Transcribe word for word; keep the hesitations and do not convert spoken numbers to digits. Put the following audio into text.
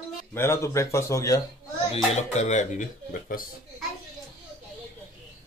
मेरा तो ब्रेकफास्ट हो गया, अभी ये लोग कर रहे हैं अभी भी ब्रेकफास्ट।